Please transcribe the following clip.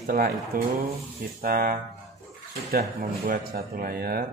Setelah itu kita sudah membuat satu layer.